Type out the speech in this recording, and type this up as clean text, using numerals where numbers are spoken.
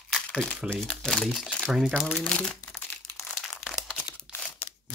Hopefully, at least Trainer Gallery, maybe?